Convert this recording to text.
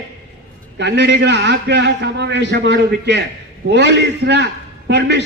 ಕನ್ನಡಿಗರ ಆಗ್ರಹ ಸಮಾವೇಶ ಮಾಡೋದಕ್ಕೆ ಪೊಲೀಸರ ಪರ್ಮಿಷನ್.